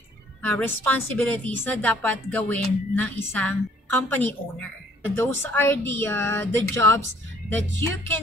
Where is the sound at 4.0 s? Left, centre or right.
Centre.